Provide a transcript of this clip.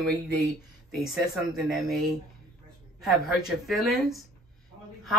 When they said something that may have hurt your feelings. How